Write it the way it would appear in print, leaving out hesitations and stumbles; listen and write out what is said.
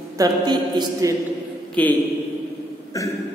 तटीय स्टेट के।